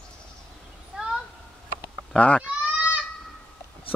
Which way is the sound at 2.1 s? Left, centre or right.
Left.